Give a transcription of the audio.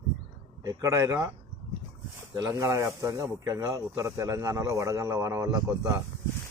ఎక్కడైనా తెలంగాణ వ్యాప్తంగా, ముఖ్యంగా ఉత్తర తెలంగాణలో వడగండ్ల వాన వల్ల కొంత